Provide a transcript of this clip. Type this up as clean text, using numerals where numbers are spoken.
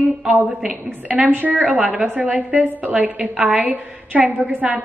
All the things. And I'm sure a lot of us are like this, but like if I try and focus on,